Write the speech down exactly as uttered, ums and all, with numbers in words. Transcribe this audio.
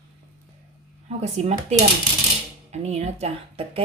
เฮาก็สิมาเตรียม อันนี้นะจ๊ะตะแก